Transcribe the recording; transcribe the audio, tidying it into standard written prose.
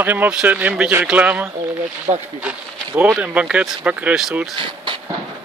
Nog even opzetten, een beetje reclame. Oh, dat is bakspieken. Brood en banket, bakkerij Stroet.